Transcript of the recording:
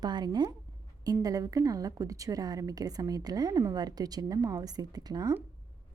பாருங்கள், இந்த அளவுக்கு நல்லா கொதிச்சு வர ஆரம்பிக்கிற சமயத்தில் நம்ம வறுத்து வச்சுருந்த மாவு சேர்த்துக்கலாம்.